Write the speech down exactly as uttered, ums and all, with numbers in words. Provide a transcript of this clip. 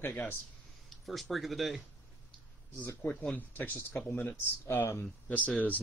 Okay, guys, first break of the day. This is a quick one. Takes just a couple minutes. Um, this is